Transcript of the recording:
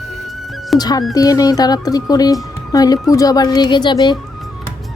ঝাড় দিয়ে নেই তাড়াতাড়ি করে, নইলে পুজো আবার রেগে যাবে।